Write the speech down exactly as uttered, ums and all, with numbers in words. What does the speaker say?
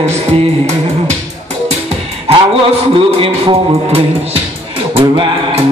Still, I was looking for a place where I can.